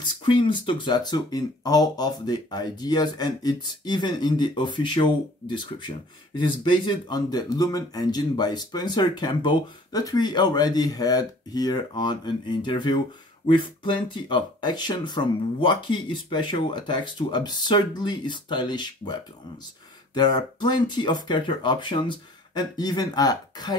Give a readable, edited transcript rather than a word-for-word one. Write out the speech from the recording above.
Screams Tokusatsu in all of the ideas, and it's even in the official description. It is based on the Lumen engine by Spencer Campbell that we already had here on an interview, with plenty of action from wacky special attacks to absurdly stylish weapons. There are plenty of character options and even a